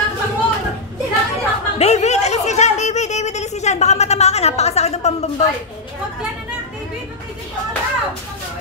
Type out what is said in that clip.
David, alis ka dyan! David, David, alis ka dyan! Baka matama ka, napakasakit ng pambambaw. Huwag yan, anak! David, huwag kayo dyan.